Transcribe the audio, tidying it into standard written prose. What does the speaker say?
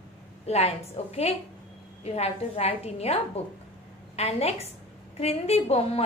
lines. Okay, you have to write in your book. And next, క్రింది బొమ్మ.